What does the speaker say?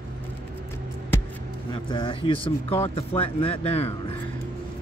I have to use some caulk to flatten that down.